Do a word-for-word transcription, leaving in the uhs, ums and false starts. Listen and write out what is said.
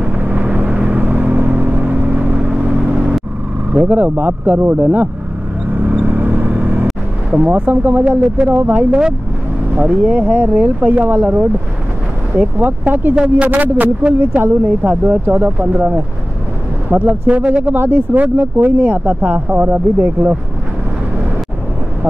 देख रहे हो बाप का रोड है ना। तो मौसम का मजा लेते रहो भाई लोग। और ये है रेल पहिया वाला रोड। एक वक्त था कि जब ये रोड बिल्कुल भी चालू नहीं था दो हज़ार चौदह पंद्रह में, मतलब छः बजे के बाद इस रोड में कोई नहीं आता था। और अभी देख लो।